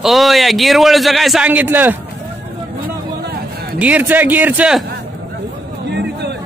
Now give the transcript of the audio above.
ओ या गिरवळूच काय सांगितलं? गिरच गिरच.